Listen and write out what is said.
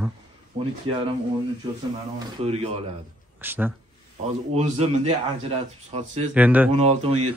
12,5, 13 bo'lsa, mana 14ga oladi. Qishda. Hozir o'zi bunday ajratib sotsangiz Endi 16, 17.